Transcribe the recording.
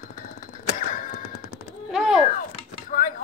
No.